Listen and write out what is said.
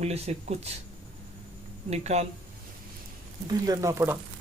से कुछ निकाल भी लेना पड़ा।